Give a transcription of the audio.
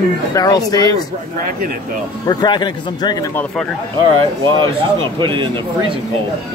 Barrel staves. We're cracking it though. We're cracking it because I'm drinking it, motherfucker. All right. Well, I was just gonna put it in the freezing cold.